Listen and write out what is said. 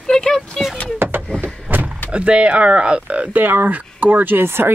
Look how cute he is. They are gorgeous. Are